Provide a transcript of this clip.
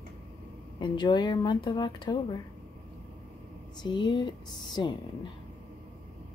Enjoy your month of October. See you soon.